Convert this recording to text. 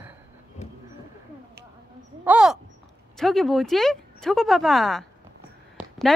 저기 뭐지? 저거 봐봐.